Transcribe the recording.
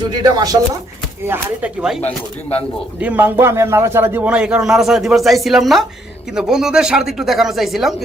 জুটিটা মাশাআল্লাহ। এই হাড়িটা কি ভাই? ভাঙবো, ডিম ভাঙবো। ডিম ভাঙবো। আমি আর নাড়াচাড়া দিব না, এই কারণে নাড়াচাড়া দিবার চাইছিলাম না, কিন্তু বন্ধুদের স্বার্থে একটু দেখানো চাইছিলাম।